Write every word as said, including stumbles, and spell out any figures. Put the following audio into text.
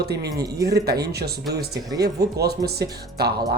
Міні-ігри та інші особливості гри в космосі та.